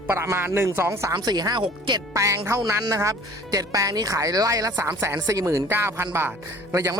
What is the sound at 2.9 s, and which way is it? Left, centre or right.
Speech, right.